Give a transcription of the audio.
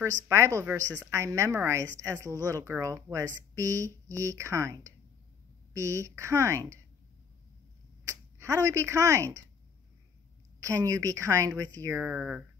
First Bible verses I memorized as a little girl was, "Be ye kind." Be kind. How do we be kind? Can you be kind with your